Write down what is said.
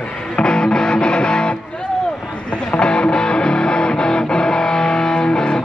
(no speech)